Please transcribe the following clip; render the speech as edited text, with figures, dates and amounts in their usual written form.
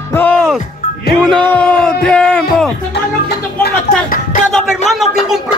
2, 1, tiempo. Hermano que te voy a matar, cada hermano que compro.